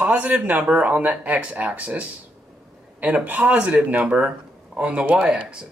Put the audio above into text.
Positive number on the x-axis and a positive number on the y-axis.